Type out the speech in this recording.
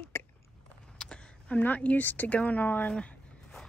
I'm not used to going on.